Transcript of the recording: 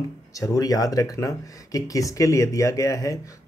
जरूर याद रखना कि किसके लिए दिया गया है।